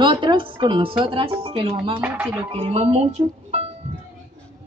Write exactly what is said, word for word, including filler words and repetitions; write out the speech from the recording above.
Nosotros, con nosotras, que lo amamos y lo queremos mucho.